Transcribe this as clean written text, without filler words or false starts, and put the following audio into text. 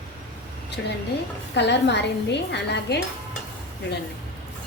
చూడండి, కలర్ మారింది. అలాగే చూడండి.